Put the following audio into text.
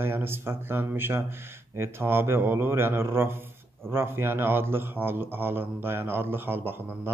Yəni sifətlənmişə tabe olur. Yəni raf, yəni adlıq halında, yəni adlıq hal baxımından.